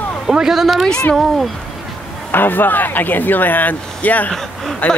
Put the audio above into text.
Oh my God, ang daming snow. Ah, fuck. I can't feel my hand. Yeah.